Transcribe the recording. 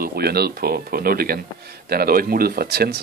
Ryger ned på 0 igen. Den er dog ikke mulighed for at tænde.